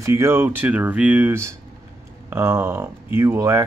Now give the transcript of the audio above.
If you go to the reviews, you will